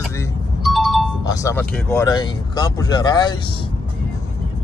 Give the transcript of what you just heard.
Passamos aqui agora em Campos Gerais.